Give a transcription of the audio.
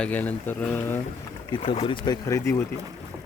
गेल्यानंतर तिथं बरीच काही खरेदी होती.